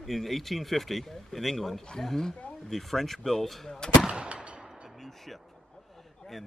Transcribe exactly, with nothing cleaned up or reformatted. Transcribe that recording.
In eighteen fifty, in England, mm-hmm. the French built a new ship, and